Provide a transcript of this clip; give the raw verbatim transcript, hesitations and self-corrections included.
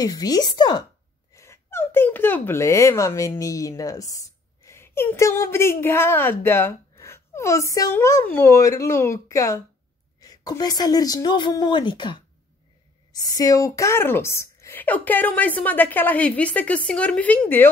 Revista? Não tem problema, meninas. Então, obrigada. Você é um amor, Luca. Começa a ler de novo, Mônica. Seu Carlos, eu quero mais uma daquela revista que o senhor me vendeu.